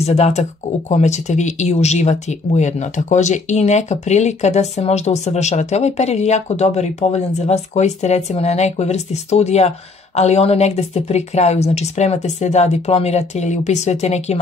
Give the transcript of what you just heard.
Zadatak u kome ćete vi i uživati ujedno. Takođe i neka prilika da se možda usavršavate. Ovaj period je jako dobar i povoljan za vas koji ste recimo na nekoj vrsti studija, ali ono negde ste pri kraju, znači spremate se da diplomirate ili upisujete neki